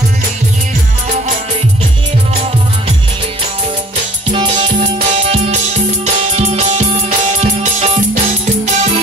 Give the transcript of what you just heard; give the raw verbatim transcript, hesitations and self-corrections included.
(no speech)